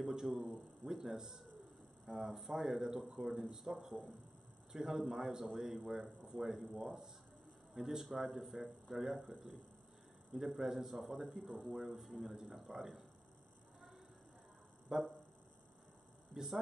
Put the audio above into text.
Able to witness a fire that occurred in Stockholm, 300 miles away of where he was, and described the effect very accurately in the presence of other people who were with him in a dinner party. But besides